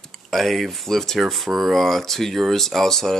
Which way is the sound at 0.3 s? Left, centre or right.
Centre.